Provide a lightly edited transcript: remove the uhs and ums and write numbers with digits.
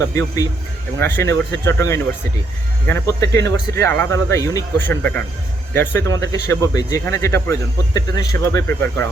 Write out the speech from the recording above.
BUP এবং Rajshahi university, Chittagong university. এখানে প্রত্যেকটা ইউনিভার্সিটির আলাদা আলাদা unique question pattern. That's why তোমাদেরকে সেভাবে যেখানে যেটা প্রয়োজন প্রত্যেকটা জিনিস সেভাবে প্রিপেয়ার করা।